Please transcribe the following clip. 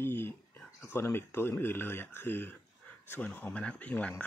ergonomic ตัวอื่นๆเลยอ่ะคือ ส่วนของพนักพิงหลัง